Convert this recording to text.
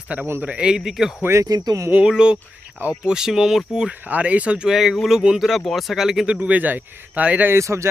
রাস্তাটা বন্ধুরা এই দিকে হয়ে কিন্তু মৌল, পশ্চিম অমরপুর আর এইসব জায়গাগুলো বন্ধুরা বর্ষাকালে কিন্তু ডুবে যায়। তার এটা এইসব।